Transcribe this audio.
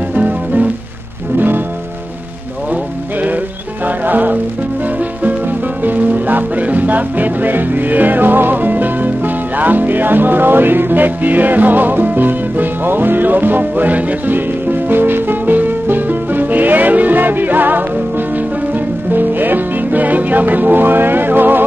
¿Dónde estará la prenda que prefiero, la que adoro y que quiero con loco frenesí? ¿Quién le dirá que sin ella me muero?